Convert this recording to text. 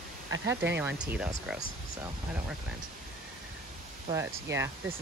I've had dandelion tea, that was gross, so I don't recommend. But yeah, this